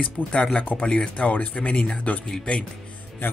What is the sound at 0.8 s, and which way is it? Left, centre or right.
Speech, left.